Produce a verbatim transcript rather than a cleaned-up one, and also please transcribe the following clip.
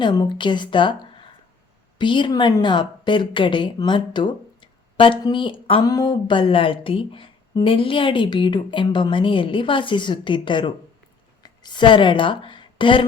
ಮುಖ್ಯಸ್ಥ ಬೀರ್ಮಣ್ಣ ಪೆರ್ಗಡೆ ಮತ್ತು ಪತ್ನಿ ಅಮ್ಮು ಬಲ್ಲಾಳ್ತಿ ನೆಲ್ಯಾಡಿ ಬೀಡು ಎಂಬ ಮನೆಯಲ್ಲಿ ವಾಸಿಸುತ್ತಿದ್ದರು. ಸರಳ ಧರ್ಮ.